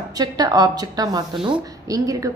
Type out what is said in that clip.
சப்ஜெக்டை ஆப்ஜெக்டாக மாற்றணும். இங்கே இருக்க.